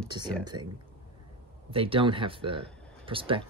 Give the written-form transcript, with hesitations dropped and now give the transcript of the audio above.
To something. They don't have the perspective.